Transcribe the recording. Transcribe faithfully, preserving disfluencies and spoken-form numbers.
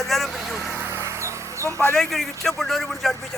എല്ലാവരും പിരിച്ചു വിട്ടു. ഇപ്പം പലയ്ക്കും ഇഷ്ടപ്പെട്ടവർ പിടിച്ച് അടുപ്പിച്ച.